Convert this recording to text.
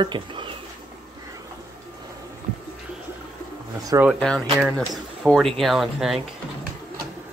Working. I'm gonna throw it down here in this 40-gallon tank.